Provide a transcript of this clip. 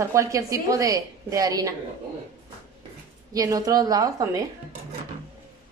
Cualquier tipo de harina. Y en otros lados también.